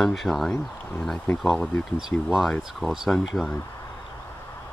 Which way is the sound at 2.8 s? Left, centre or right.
Centre.